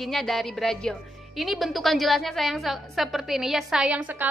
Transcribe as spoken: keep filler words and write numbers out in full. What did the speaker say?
Dari Brazil. Ini bentukan jelasnya sayang seperti ini ya, sayang sekali.